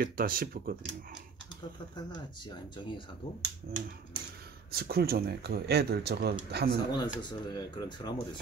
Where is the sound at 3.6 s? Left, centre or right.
Right.